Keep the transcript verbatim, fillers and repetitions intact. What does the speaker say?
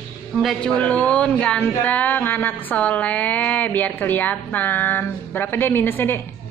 Enggak culun, ganteng, anak soleh, biar kelihatan. Berapa deh minusnya, Dek?